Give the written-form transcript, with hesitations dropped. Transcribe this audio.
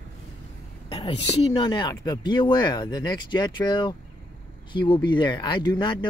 I see none out, but be aware, the next JETrail, he will be there. I do not know.